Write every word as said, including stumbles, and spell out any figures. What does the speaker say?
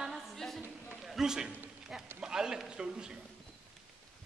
Lussing. Ja. Du må aldrig slå lussinger.